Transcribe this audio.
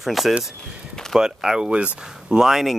Differences, but I was lining.